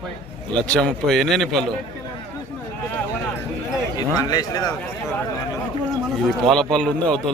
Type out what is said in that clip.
1,30,000. ఎన్ని పళ్ళు? ఇది పాల పళ్ళు ఉంది, అవతల.